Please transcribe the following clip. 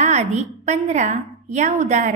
अधिक 15 या उदाहरणात.